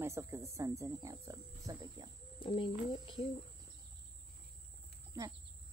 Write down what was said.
Myself because the sun's in here, so it's no big deal. I mean, you look cute. Yeah.